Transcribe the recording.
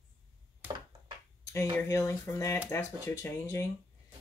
And you're healing from that. That's what you're changing.